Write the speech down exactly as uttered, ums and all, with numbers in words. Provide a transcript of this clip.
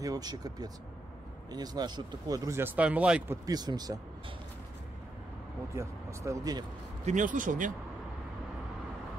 Вообще капец. Я не знаю, что это такое. Друзья, ставим лайк, подписываемся. Вот я оставил денег. Ты меня услышал, не?